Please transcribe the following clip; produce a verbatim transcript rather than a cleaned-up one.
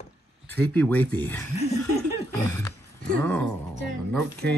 Tapey wapey. Oh, the note came.